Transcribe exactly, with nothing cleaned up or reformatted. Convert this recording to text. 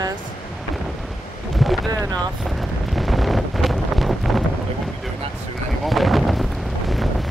Burn off. They won't be doing that soon anymore.